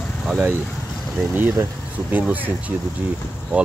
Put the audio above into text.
Olha aí, avenida subindo no sentido de